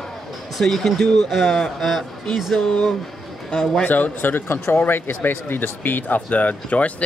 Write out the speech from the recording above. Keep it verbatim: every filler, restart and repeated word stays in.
So you can do uh, uh, I S O. Uh, white. So, so the control rate is basically the speed of the joystick.